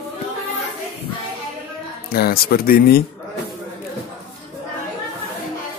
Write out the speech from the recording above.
Nah, seperti ini.